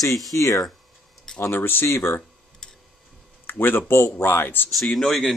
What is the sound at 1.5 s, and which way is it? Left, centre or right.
Speech, left.